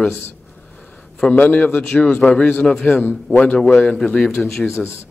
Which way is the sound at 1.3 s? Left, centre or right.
Left.